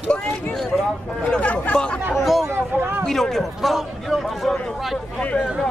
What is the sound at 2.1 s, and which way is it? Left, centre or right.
A man's voice, centre.